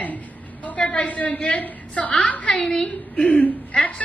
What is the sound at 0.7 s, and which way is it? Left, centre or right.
A woman's voice, left.